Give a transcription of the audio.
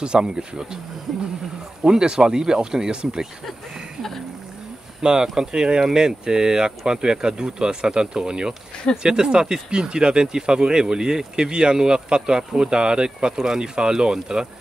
Zusammengeführt. Und es war Liebe auf den ersten Blick. Ma contrariamente a quanto è accaduto a Sant'Antonio, siete stati spinti da venti favorevoli che vi hanno fatto approdare 4 anni fa a Londra.